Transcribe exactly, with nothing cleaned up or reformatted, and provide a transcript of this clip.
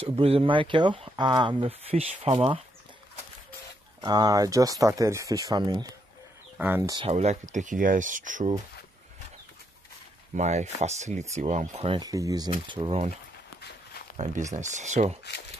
Brother Michael, I'm a fish farmer. I just started fish farming and I would like to take you guys through my facility where I'm currently using to run my business. So.